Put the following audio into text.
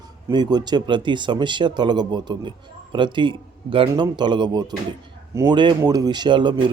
మీకు వచ్చే ప్రతి సమస్య తొలగబోతుంది, ప్రతి గండం తొలగబోతుంది. మూడే మూడు విషయాల్లో మీరు.